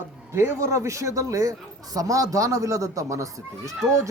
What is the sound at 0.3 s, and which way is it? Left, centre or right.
A man's voice, right.